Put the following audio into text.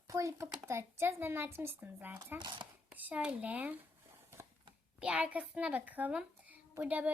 Polly Pocket açacağız. Ben açmıştım zaten. Şöyle bir arkasına bakalım. Burada böyle.